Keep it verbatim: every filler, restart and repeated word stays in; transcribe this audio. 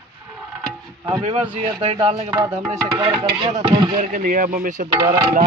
हाँ व्यूअर्स, ये दही डालने के बाद हमने इसे कवर कर दिया था थोड़ी देर के लिए। अब हम इसे दोबारा हिला।